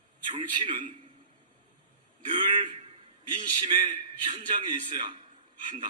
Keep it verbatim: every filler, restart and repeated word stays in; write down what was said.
정치는 늘 민심의 현장에 있어야 한다.